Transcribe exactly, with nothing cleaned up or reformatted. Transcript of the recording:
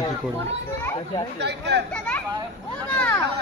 কি করবে।